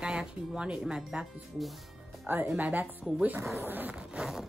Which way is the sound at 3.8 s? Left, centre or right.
Centre.